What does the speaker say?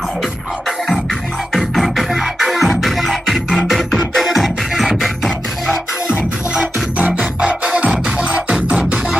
(no speech)